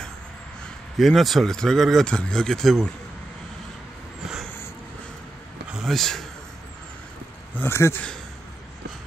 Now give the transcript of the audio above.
გენაცვალეთ, რა კარგად არის გაკეთებული. აი ეს ნახეთ.